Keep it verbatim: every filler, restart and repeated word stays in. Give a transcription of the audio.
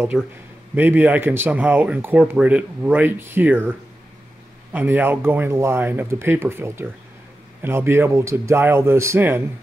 Maybe I can somehow incorporate it right here on the outgoing line of the paper filter. And I'll be able to dial this in.